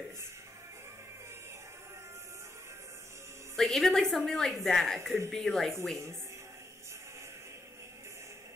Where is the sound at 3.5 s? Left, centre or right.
Centre.